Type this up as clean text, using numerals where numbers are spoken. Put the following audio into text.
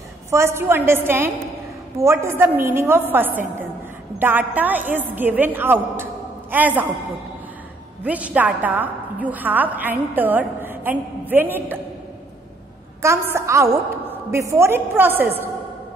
First you understand what is the meaning of first sentence. Data is given out as output. Which data you have entered and when it comes out before it processed.